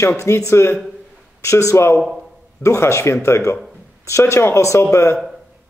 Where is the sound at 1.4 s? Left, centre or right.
Left.